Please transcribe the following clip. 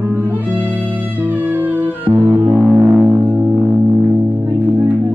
Thank you very much.